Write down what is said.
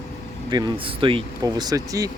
Він стоїть по висоті.